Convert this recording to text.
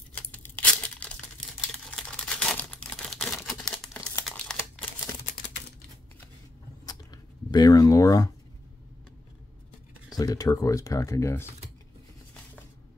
Bayron Laura. It's like a turquoise pack, I guess.